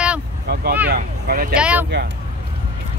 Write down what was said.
Không? Coi coi kìa, coi nó chạy xuống kìa.